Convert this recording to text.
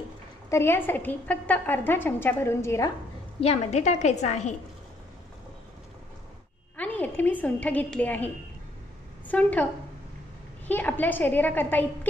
तर यासाठी फक्त अर्धा चमचा भरून जिरा यामध्ये टाकायचा आहे. आणि येथे मी सुंठ घेतली आहे. सुंठ ही आपल्या शरीराकरता इतकी